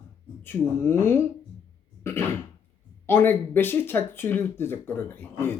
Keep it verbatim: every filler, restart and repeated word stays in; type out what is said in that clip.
চুমু অনেক বেশি সেক্সুয়ালি উত্তেজক করে দেয়।